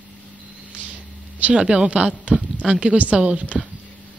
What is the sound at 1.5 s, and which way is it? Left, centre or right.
Speech, right.